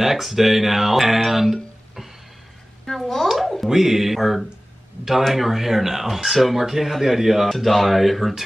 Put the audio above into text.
Next day now, and Hello? We are dyeing our hair now. So Markeya had the idea to dye her